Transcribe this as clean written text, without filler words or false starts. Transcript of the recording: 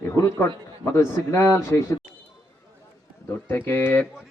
এই হলুদ কার্ড মাধ্যমে সিগন্যাল, সেই দূর থেকে।